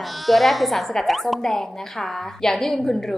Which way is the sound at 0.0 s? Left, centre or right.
Centre.